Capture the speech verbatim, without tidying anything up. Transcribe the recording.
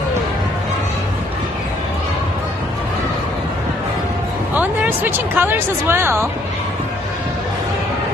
Oh, and they're switching colors as well.